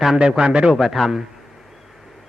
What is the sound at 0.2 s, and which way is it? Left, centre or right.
Speech, right.